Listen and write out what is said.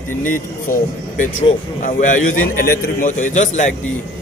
The need for petrol, and we are using electric motor. It's just like the